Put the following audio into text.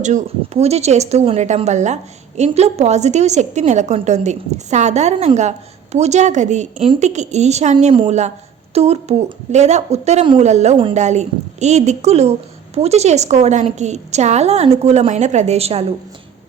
పూజ చేస్తూ ఉండటం వల్ల ఇంట్లో పాజిటివ్ శక్తి నెలకొంటుంది. సాధారణంగా పూజా గది ఇంటికి ఈశాన్య మూల, తూర్పు లేదా ఉత్తర మూలల్లో ఉండాలి. ఈ దిక్కులు పూజ చేసుకోవడానికి చాలా అనుకూలమైన ప్రదేశాలు.